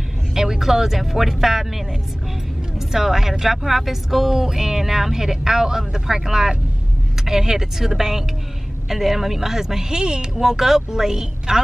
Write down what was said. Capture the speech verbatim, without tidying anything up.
And we closed in forty-five minutes. So I had to drop her off at school, and now I'm headed out of the parking lot and headed to the bank. And then I'm gonna meet my husband. He woke up late. I